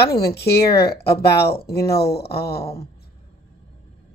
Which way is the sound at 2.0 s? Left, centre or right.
Left.